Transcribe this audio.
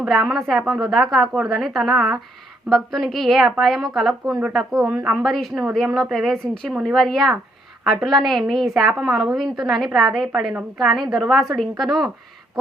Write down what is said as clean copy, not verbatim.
బ్రాహ్మణ శాపం వృధా కాకూడదని తన భక్తునికి ఏ అపాయము కలగకుండుటకు అంబరీషుని హృదయంలో ప్రవేశించి, మునివర్య, అటులనే మీ శాపం అనుభవింతునని ప్రాధేయపడెను. కానీ దుర్వాసుడు ఇంకనూ.